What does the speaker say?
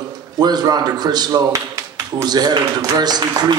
Where's Rhonda Crichlow, who's the head of diversity? Please.